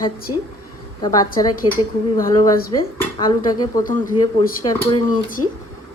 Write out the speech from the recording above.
খাচ্ছি, তা বাচ্চারা খেতে খুবই ভালোবাসবে। আলুটাকে প্রথম ধুয়ে পরিষ্কার করে নিয়েছি।